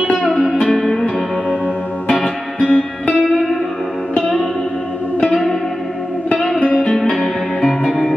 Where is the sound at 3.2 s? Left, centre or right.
Centre.